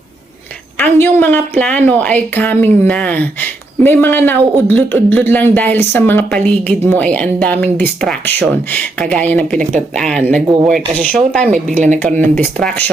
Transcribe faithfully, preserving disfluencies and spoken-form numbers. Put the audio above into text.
Ang iyong mga plano ay coming na. May mga nauudlot-udlot lang dahil sa mga paligid mo ay ang daming distraction. Kagaya ng pinagtat uh, nagwo-work ka sa Showtime, may biglang nagkaroon ng distraction.